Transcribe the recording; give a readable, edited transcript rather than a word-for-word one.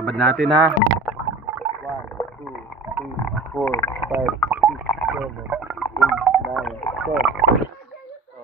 Babad natin ha. 1, 2, 3, 4, 5, 6, 7, 8, 9, 10.